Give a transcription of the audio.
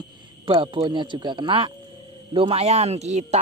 Babonnya juga kena. Lumayan kita.